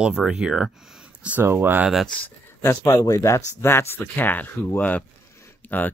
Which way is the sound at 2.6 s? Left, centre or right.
Left.